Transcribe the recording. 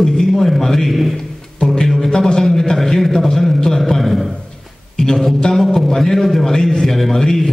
Lo hicimos en Madrid, porque lo que está pasando en esta región está pasando en toda España. Y nos juntamos compañeros de Valencia, de Madrid,